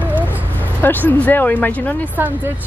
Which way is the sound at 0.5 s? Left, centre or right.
Left.